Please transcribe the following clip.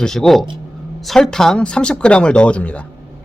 주시고 설탕 30g을 넣어줍니다.